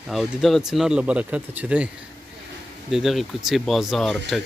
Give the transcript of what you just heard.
او د دغه څنار له برکته چې دی د دغې کوڅې بازار.